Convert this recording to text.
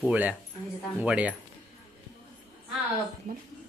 पोळ्या, वड्या.